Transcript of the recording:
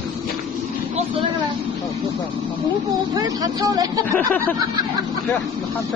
我是那个嘞，我不会他炒嘞。